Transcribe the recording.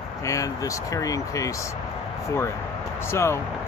and this carrying case for it. So